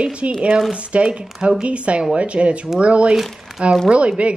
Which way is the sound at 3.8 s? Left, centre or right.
Right.